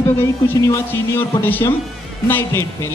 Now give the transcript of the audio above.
पे गई, कुछ नहीं हुआ, चीनी और पोटेशियम नाइट्रेट पे।